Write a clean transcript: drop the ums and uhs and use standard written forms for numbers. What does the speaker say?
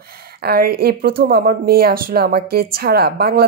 আর এই প্রথম আমার মেয়ে আসলে আমাকে ছাড়া বাংলা।